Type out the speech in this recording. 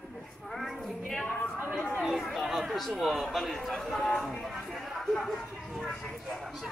都是我帮你找的。